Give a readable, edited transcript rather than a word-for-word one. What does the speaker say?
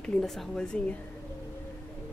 Que linda essa ruazinha.